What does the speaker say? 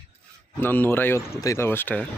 ನಾನು 150 ಇದಾವೆ ಅಷ್ಟೇ.